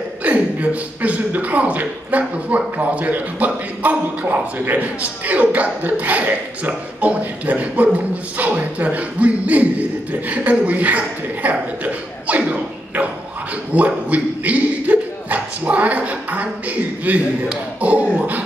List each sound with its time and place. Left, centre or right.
0.2 s a man's voice: right